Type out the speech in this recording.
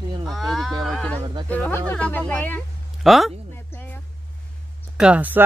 La verdad que me pega. ¿Ah? Me pega. Casa.